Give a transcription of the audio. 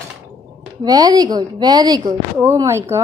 Very good, very good. Oh my God.